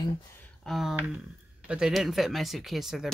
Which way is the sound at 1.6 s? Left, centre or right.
Centre.